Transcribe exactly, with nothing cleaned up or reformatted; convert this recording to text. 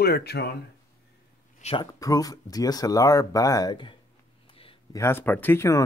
Koolertron shockproof D S L R bag. It has partition on.